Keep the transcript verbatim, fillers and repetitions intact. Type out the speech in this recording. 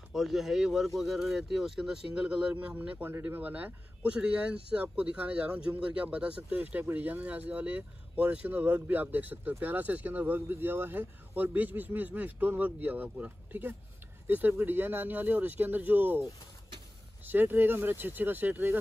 और जो heavy work वगैरह रहती है उसके अंदर सिंगल कलर में हमने क्वांटिटी में बनाया है। कुछ डिजाइन आपको दिखाने जा रहा हूँ, जूम करके आप बता सकते हो इस टाइप के डिजाइन आने वाले है। और इसके अंदर वर्क भी आप देख सकते हो, प्यारा सा इसके अंदर वर्क भी दिया हुआ है और बीच बीच में इसमें स्टोन वर्क दिया हुआ है पूरा, ठीक है। इस टाइप की डिजाइन आने वाली है। और इसके अंदर जो सेट रहेगा मेरा छः छः का सेट रहेगा।